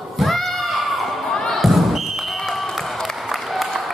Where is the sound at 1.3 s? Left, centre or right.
Centre.